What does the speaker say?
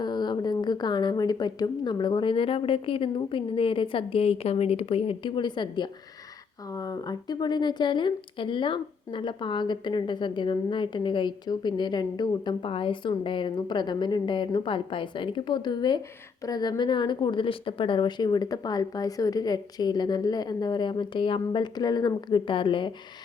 അവിടെ നിങ്ങൾക്ക് കാണാൻ വേണ്ടി പറ്റും. നമ്മൾ കുറേ നേരം അവിടെയൊക്കെ ഇരുന്നു. പിന്നെ നേരെ സദ്യ കഴിക്കാൻ വേണ്ടിയിട്ട് പോയി. അടിപൊളി സദ്യ. അടിപൊളി എന്ന് വെച്ചാൽ എല്ലാം നല്ല പാകത്തിനുണ്ട് സദ്യ. നന്നായിട്ട് തന്നെ കഴിച്ചു. പിന്നെ രണ്ട് കൂട്ടം പായസം ഉണ്ടായിരുന്നു. പ്രഥമനുണ്ടായിരുന്നു, പാൽപ്പായസം. എനിക്ക് പൊതുവേ പ്രഥമനാണ് കൂടുതൽ ഇഷ്ടപ്പെടാറ്. പക്ഷേ ഇവിടുത്തെ പാൽപ്പായസം ഒരു രക്ഷയില്ല. നല്ല എന്താ പറയുക, മറ്റേ ഈ അമ്പലത്തിലെല്ലാം നമുക്ക് കിട്ടാറില്ലേ.